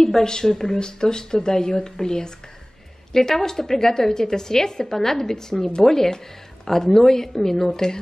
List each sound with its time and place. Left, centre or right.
0.0 s a woman's voice: centre